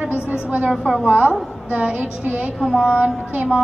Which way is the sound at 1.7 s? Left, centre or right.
Right.